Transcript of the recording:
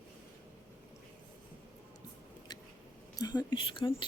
Daha üst kat.